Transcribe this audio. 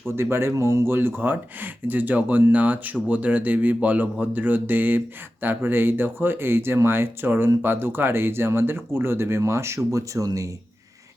বৃহস্পতিবারে মঙ্গল ঘট, যে জগন্নাথ, সুভদ্রা দেবী, বলভদ্র দেব, তারপরে এই দেখো এই যে মায়ের চরণ পাদুকা, আর এই যে আমাদের কুলদেবী মা সুবচনী।